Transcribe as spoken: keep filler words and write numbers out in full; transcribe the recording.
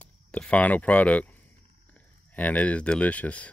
The final product, and it is delicious.